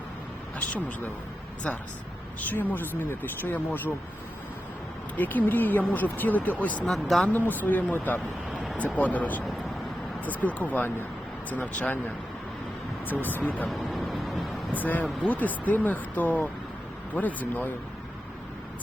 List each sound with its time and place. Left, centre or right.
2.4 s speech: left
5.1 s speech: left
6.8 s a man's voice: centre
7.3 s speech: left
13.9 s vehicle: centre
14.7 s speech: left